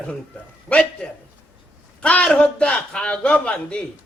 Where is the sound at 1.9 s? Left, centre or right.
Centre.